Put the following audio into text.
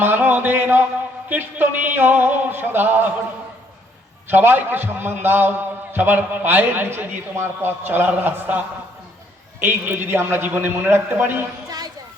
মানদেন কীর্তনীয় সদা হরি। সবাইকে সম্মান দাও, সবার পায়ের নিচে দিয়ে তোমার পথ চলার রাস্তা। এইগুলো যদি আমরা জীবনে মনে রাখতে পারি।